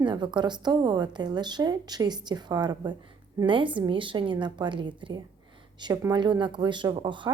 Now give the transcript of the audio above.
Використовувати лише чисті фарби, не змішані на палітрі. Щоб малюнок вийшов охайним.